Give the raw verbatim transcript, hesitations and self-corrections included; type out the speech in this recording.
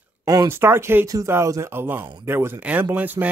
On Starrcade two thousand alone, there was an ambulance match.